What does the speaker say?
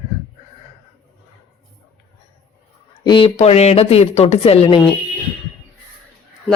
ഈ പുഴയുടെ തീരത്തോട്ട് ചെല്ലണമെങ്കിൽ.